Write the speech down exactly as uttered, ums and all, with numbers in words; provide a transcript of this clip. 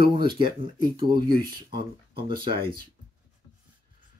Is getting equal use on, on the sides.